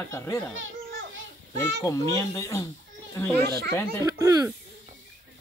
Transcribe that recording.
Carrera. Él comiendo y de repente.